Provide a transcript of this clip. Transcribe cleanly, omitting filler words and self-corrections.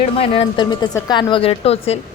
1.5 महिन्यानंतर मी त्याचं कान वगैरे टोचेल.